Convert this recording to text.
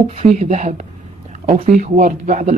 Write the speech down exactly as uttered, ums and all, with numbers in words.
فيه ذهب أو فيه ورد. بعض.